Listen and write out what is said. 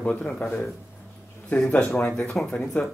Bătrân, care se simțea și rău înainte de conferință.